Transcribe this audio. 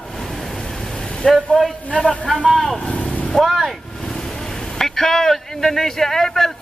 Their voice never come out. Why? Because Indonesia able.